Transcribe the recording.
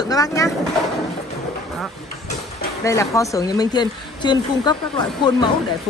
Các bác nhá. Đó. Đây là kho xưởng nhà Minh Thiên, chuyên cung cấp các loại khuôn mẫu để phục.